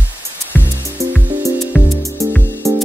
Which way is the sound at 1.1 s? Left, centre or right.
Right.